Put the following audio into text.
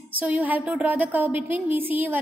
So you have to draw the curve between VCE